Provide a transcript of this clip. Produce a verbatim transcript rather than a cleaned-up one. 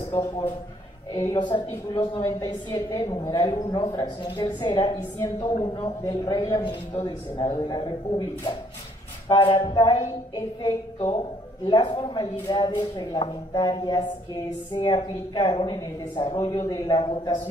Por eh, los artículos noventa y siete, numeral uno, fracción tercera y ciento uno del Reglamento del Senado de la República. Para tal efecto, las formalidades reglamentarias que se aplicaron en el desarrollo de la votación.